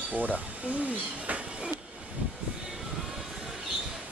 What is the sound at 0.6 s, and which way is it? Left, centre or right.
Speech, right.